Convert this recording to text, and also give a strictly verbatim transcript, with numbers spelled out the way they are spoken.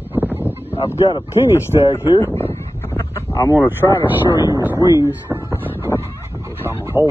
I've got a penny stag here. I'm gonna try to show you his wings. If I'm gonna hold.